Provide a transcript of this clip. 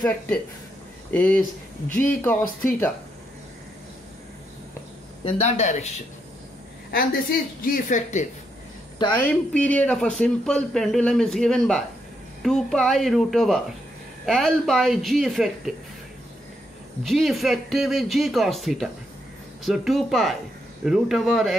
Effective is g cos theta in that direction, and this is g effective. Time period of a simple pendulum is given by 2 pi root over L by g effective. G effective is g cos theta. So 2 pi root over